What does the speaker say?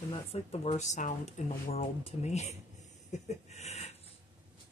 And that's like the worst sound in the world to me.